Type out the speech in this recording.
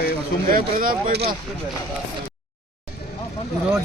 ఈరోజు.